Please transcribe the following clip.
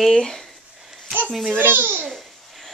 Let me move it over.